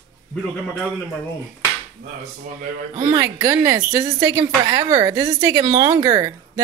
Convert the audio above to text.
Vito, get my gallon in my room. No, that's the one there right there. Oh my goodness, this is taking forever. This is taking longer than